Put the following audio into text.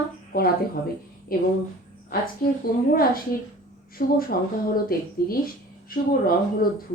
করাতে হবে। এবং আজকের কুম্ভ রাশির শুভ সংখ্যা হলো 33, শুভ রং হলো।